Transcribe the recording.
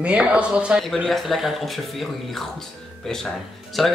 Meer als wat zij... Ik ben nu echt lekker aan het observeren hoe jullie goed bezig zijn. Zal ik